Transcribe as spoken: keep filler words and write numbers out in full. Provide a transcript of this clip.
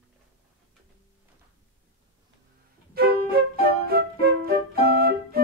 (no speech)